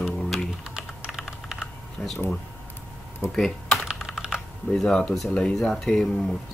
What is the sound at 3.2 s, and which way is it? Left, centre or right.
Speech, centre.